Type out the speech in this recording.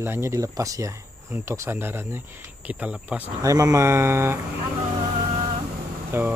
Bilanya dilepas ya, untuk sandarannya kita lepas. Hai Mama. Halo. Tuh.